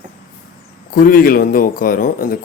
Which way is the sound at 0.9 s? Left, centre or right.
Left.